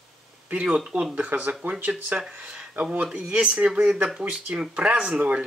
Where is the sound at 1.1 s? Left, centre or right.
Right.